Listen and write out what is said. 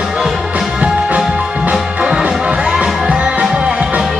Valerie.